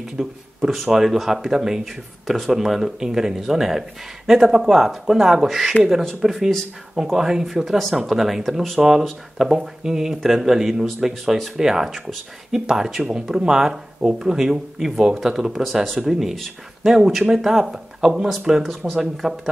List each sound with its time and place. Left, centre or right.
0.2 s speech: centre